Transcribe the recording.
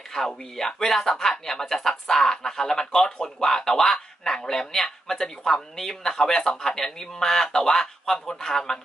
คาเวียร์เวลาสัมผัสเนี่ยมันจะสักๆนะคะ แล้วมันก็ทนกว่า แต่ว่าหนัง lamb เนี่ยมันจะมีความนิ่มนะคะ เวลาสัมผัสเนี่ยนิ่มมาก แต่ว่าความทนทานมัน